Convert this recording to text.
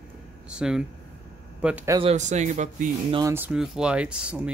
Soon. But as I was saying about the non-smooth lights, let me